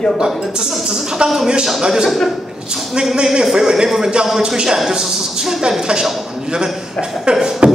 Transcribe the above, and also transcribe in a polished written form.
要把这个只是他当时没有想到，就是那肥尾那部分将会出现，就是出现概率太小了嘛？你觉得？